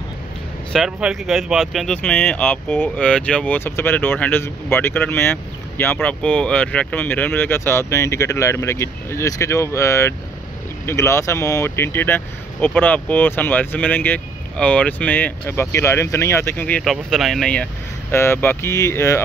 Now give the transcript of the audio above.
Side profile की guys बात करें तो उसमें आपको जब वो सबसे पहले door handles body colour में है। यहाँ पर आपको ट्रैक्टर में मिरर मिलेगा, साथ में इंडिकेटर लाइट मिलेगी। इसके जो ग्लास है वो टिंटेड है, ऊपर आपको सनवाइजर्स मिलेंगे और इसमें बाकी लाइटिंग तो नहीं आते क्योंकि ये top of the line नहीं है। बाकी।